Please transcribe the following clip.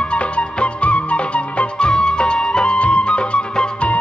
(no speech)